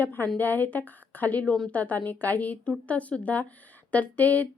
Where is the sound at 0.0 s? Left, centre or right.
Left.